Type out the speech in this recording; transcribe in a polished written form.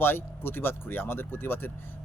প্রতিবাদ করি। আমাদের প্রতিবাদের